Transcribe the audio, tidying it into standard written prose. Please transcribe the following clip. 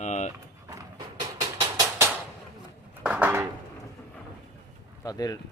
যে তাদের।